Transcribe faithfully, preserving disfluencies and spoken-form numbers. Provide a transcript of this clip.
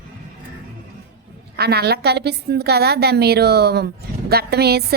ఆ నల్ల కనిపిస్తుంది కదా, దాన్ని మీరు గత్తం వేసి.